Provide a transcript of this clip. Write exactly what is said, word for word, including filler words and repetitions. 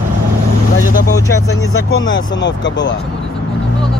Значит, это получается незаконная остановка была? Почему незаконно? Было.